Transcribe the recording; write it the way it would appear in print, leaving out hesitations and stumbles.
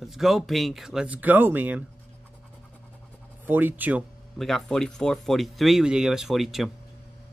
Let's go, Pink. Let's go, man. 42. We got 44, 43. They give us 42.